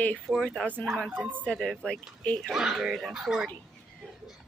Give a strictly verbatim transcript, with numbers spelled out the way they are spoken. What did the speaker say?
Four thousand a month instead of like eight hundred and forty.